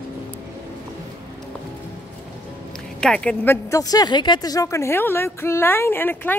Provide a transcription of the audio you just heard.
Kijk, dat zeg ik. Het is ook een heel leuk klein en een klein.